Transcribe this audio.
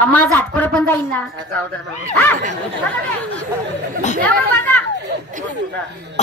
माझा हात पुढे पण जाईन ना. जाऊ द्या मग. हा? बघा.